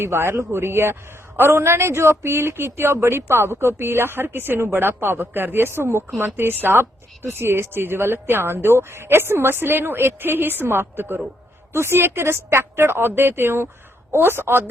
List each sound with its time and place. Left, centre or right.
0.0 s speech: right